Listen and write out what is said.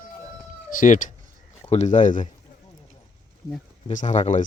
शेठ खोली जायचं आहे. बेस हराकलाय.